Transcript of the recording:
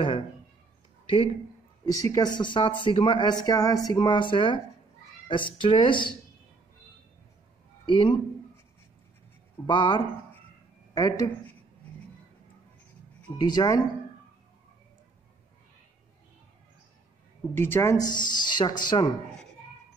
है, ठीक। इसी के साथ सिग्मा एस क्या है, सिग्मा एस है stress in bar at design section।